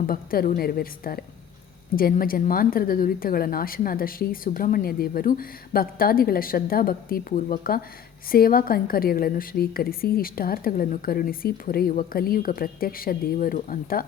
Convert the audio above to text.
ಭಕ್ತರು ನೆರವೇರಿಸ್ತಾರೆ. ಜನ್ಮ ಜನ್ಮಾಂತರದ ದುರಿತಗಳ ನಾಶನಾದ ಶ್ರೀ ಸುಬ್ರಹ್ಮಣ್ಯ ದೇವರು ಭಕ್ತಾದಿಗಳ ಶ್ರದ್ಧಾಭಕ್ತಿ ಪೂರ್ವಕ ಸೇವಾ ಕೈಂಕರ್ಯಗಳನ್ನು ಸ್ವೀಕರಿಸಿ ಇಷ್ಟಾರ್ಥಗಳನ್ನು ಕರುಣಿಸಿ ಪೊರೆಯುವ ಕಲಿಯುಗ ಪ್ರತ್ಯಕ್ಷ ದೇವರು ಅಂತ.